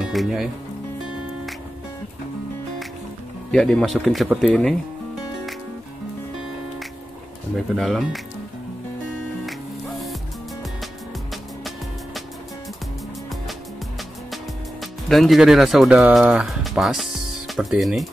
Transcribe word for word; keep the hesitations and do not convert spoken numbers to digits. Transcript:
Punya ya. Ya, dimasukin seperti ini sampai ke dalam. Dan jika dirasa udah pas seperti ini.